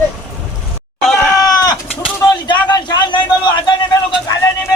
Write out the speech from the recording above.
છૂટું તો લીધા વગર શાલ નહીં મેલું, આજે નહીં મેલું કે કાલે નહીં.